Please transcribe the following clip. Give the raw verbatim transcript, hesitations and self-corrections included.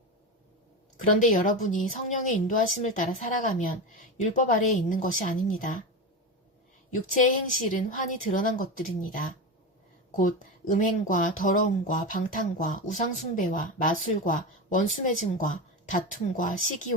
그런데 여러분이 성령의 인도하심을 따라 살아가면 율법 아래에 있는 것이 아닙니다. 육체의 행실은 환히 드러난 것들입니다. 곧 음행과 더러움과 방탕과 우상숭배와 마술과 원수맺음과 다툼과 시기와.